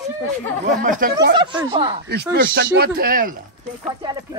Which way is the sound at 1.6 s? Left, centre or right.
Centre.